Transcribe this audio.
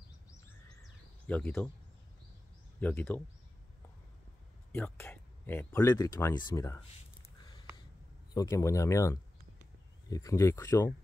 여기도, 여기도 이렇게, 예, 벌레들이 이렇게 많이 있습니다. 여기 뭐냐면 굉장히 크죠.